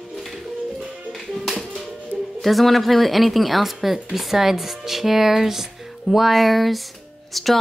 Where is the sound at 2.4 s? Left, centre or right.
Centre.